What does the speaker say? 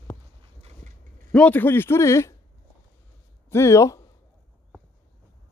Jo, ty chodíš tudy? Ty jo.